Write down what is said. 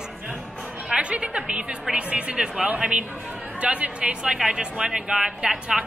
I actually think the beef is pretty seasoned as well. I mean, does it taste like I just went and got that taco?